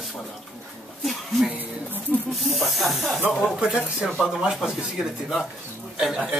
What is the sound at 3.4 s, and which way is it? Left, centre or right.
Speech, centre.